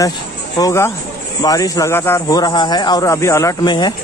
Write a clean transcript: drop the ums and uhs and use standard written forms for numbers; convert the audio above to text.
होगा। बारिश लगातार हो रहा है और अभी अलर्ट में है।